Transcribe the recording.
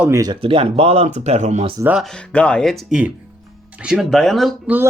Almayacaktır. Yani bağlantı performansı da gayet iyi. Şimdi dayanıklılığa